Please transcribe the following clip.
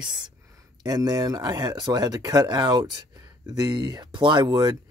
And then I had to cut out the plywood.